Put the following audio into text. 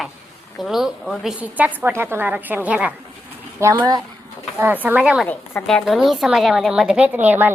की मी ओबीसीच्याच कोठ्यातून आरक्षण घेणार. यामुळं समाजामध्ये सध्या दोन्ही समाजामध्ये मतभेद निर्माण.